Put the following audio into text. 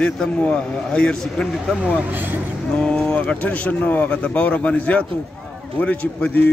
ته هم وه، هایر سیکنډري ته هم وه، نو هغه ټینشن او هغه دباو را باندې زیات و، ولې چې په دې.